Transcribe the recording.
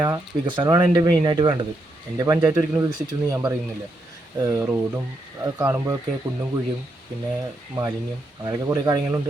വികസനമാണ് എന്റെ മെയിനായിട്ട് വേണ്ടത്. എന്റെ പഞ്ചായത്ത് ഒരിക്കലും വികസിച്ചു എന്ന് ഞാൻ പറയുന്നില്ല. റോഡും കാണുമ്പോഴൊക്കെ കുണ്ടും കുഴിയും പിന്നെ മാലിന്യം അങ്ങനെയൊക്കെ കുറേ കാര്യങ്ങളുണ്ട്.